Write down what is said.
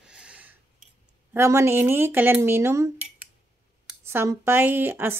Ramuan ini kalian minum sampai asam.